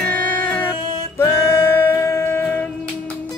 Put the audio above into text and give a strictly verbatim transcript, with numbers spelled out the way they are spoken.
Ten.